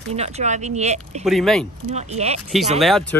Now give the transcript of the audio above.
You're not driving yet. What do you mean? Not yet. He's allowed to.